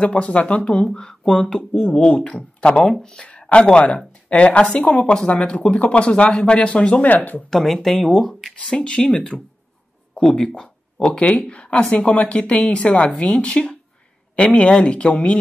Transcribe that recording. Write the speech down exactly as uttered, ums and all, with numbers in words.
Eu posso usar tanto um quanto o outro, tá bom? Agora, é, assim como eu posso usar metro cúbico, eu posso usar variações do metro. Também tem o centímetro cúbico, ok? Assim como aqui tem, sei lá, vinte mililitros, que é o